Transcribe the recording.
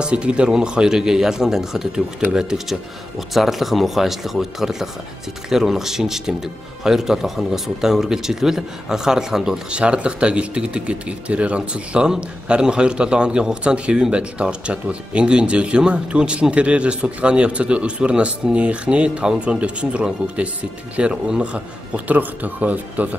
Сэтгэлээр унах хоёрыг ялган танихад төвөгтэй байдаг ч уцаарлах, муухай ажиллах, уйтгарлах, сэтгэлээр унах шинж тэмдэг 2-7 хоногоос удаан үргэлжилвэл анхаарал хандуулах шаардлагатай гэлтэгдэг гэдгийг тэрээр онцоллоо. Харин 2-7 хоногийн хугацаанд хэвийн байдалд орж чадвал энгийн зүйл юм. Түүнчлэн тэрээр судалгааны явцад өсвөр насныхны 546 хүүхдээс сэтгэлээр унах, гутрах тохиолдол.